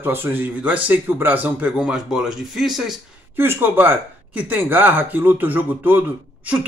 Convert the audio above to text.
Atuações individuais. Sei que o Brazão pegou umas bolas difíceis, que o Escobar, que tem garra, que luta o jogo todo, chutou.